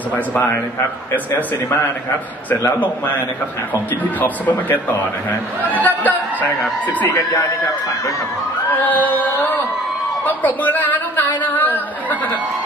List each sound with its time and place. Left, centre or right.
0.1 s speech: left
4.2 s speech: left
8.8 s speech: left